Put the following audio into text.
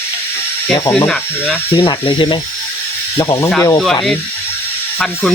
แก แล้วของน้อง ซื้อหนักอยู่นะ ซื้อหนักเลยใช่ไหม แล้วของน้องเบลฝัน สามตัวนี่พันคูณ